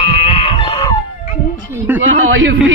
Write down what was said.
How are you?